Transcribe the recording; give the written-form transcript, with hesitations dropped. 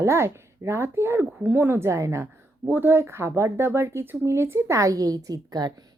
জ্বালায় রাতে আর ঘুমোনো যায় না। বোধহয় খাবার দাবার কিছু মিলেছে, তাই এই চিৎকার।